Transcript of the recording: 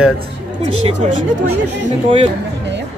كلشي كلشي. Nettoyage.